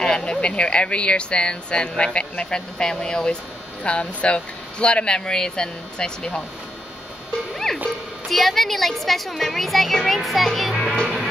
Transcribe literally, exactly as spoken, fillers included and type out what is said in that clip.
And I've been here every year since, and my, fa- my friends and family always come. So it's a lot of memories, and it's nice to be home. Mm. Do you have any like special memories at your rinks that you?